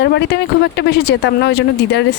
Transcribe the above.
বাড়িতে আমি খুব একটা বেশি যেতাম না, ওই জন্য দিদার।